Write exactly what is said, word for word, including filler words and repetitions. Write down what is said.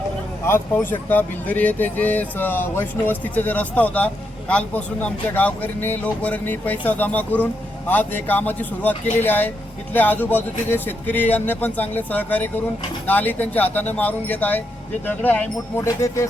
आज पाहू शकता, भिलदरी येथे जे स- वैष्णव वस्तीचा जे रस्ता होता, कालपासून आमच्या गावकरीने, लोकवर्गणी पैसा जमा करून आज हे कामाची सुरुवात केलेली आहे. इथले आजूबाजूचे जे शेतकरी यांनी पण चांगले सहकार्य करून नाली त्यांच्या हाताने मारून घेत आहे. जे दगड आहे मोठमोठे ते ते.